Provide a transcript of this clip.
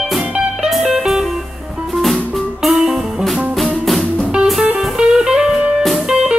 (no speech)